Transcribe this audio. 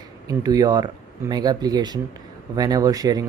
into your mega application whenever sharing.